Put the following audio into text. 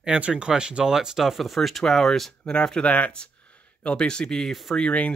answering questions, all that stuff for the first 2 hours. Then after that, it'll basically be free range.